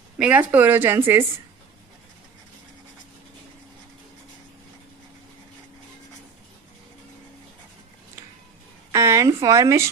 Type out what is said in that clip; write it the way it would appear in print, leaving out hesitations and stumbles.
Megasporogenesis and formation